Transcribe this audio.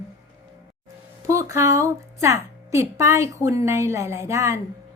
พวกเขาจะติดป้ายคุณในหลาย ๆ ด้าน